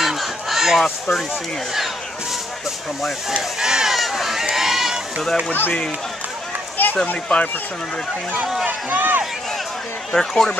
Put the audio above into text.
Lost 30 seniors from last year. So that would be 75% of their team. Their quarterback.